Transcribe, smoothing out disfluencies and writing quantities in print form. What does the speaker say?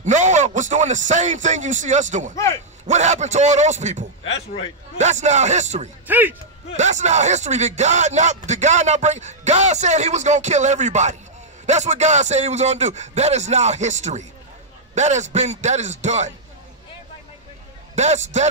Noah was doing the same thing you see us doing. Right. What happened to all those people? That's right. That's now history. Teach. That's now history. Did God not break? God said he was going to kill everybody. That's what God said he was going to do. That is now history. That is done. That